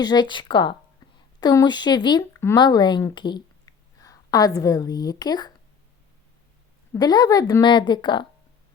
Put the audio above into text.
Їжачка, тому що він маленький, а з великих для ведмедика.